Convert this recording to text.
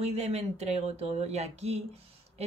Muy de me entrego todo. Y aquí